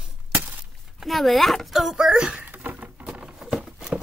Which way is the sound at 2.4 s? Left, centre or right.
Right.